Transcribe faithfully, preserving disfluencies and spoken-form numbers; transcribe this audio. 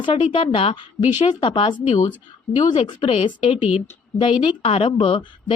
यासाठी त्यांना विशेष तपास news, news express eighteen, दैनिक आरंभ.